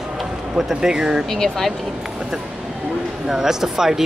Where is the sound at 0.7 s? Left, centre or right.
Centre.